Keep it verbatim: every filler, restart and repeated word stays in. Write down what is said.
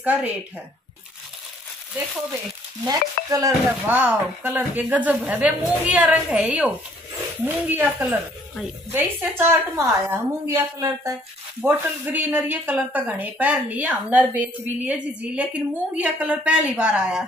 का रेट है। देखो बे नेक्स्ट कलर है, वाह कलर के गजब है बे, मूंगिया रंग है यो, मूंगिया कलर बे इससे चार्ट में आया है मूंगिया कलर तक, बोतल ग्रीन और ये कलर तो घने पहन लिए हमने, बेच भी लिए जी जी, लेकिन मूंगिया कलर पहली बार आया।